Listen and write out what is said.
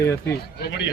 હતી.